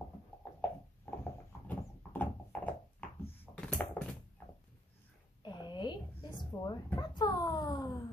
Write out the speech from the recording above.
A is for apple.